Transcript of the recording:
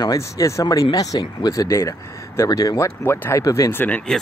Is somebody messing with the data that we're doing? What type of incident is